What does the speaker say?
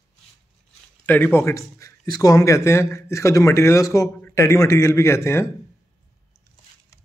Teddy pockets इसको हम कहते हैं, इसका जो मटेरियल है उसको टेडी मटेरियल भी कहते हैं।